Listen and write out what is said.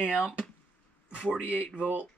Amp 48 volt.